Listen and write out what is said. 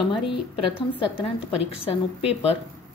તમારી પ્રથમ સત્રાંત પરીક્ષાનું પેપર.